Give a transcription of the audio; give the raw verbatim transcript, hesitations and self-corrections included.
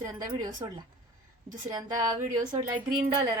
दुसऱ्यांदा व्हिडिओ सोडला दुसऱ्यांदा व्हिडिओ सोडला ग्रीन डॉलर.